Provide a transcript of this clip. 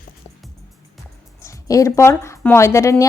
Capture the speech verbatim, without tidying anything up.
এরপর ময়দাটা নিয়ে।